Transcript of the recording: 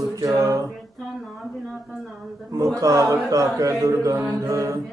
اچا۔ برتھا نام بنا تن اندھ۔ مکھ آوت تاکے درگندھ۔